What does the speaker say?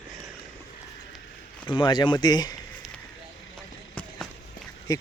माझ्या मते.